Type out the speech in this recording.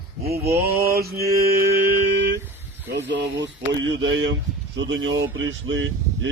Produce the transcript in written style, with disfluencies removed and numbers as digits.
Уважні, сказав Господь юдеям, що до нього прийшли.